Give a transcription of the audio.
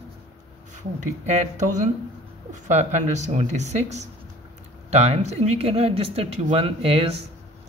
48,576 times, and we can write this 31 as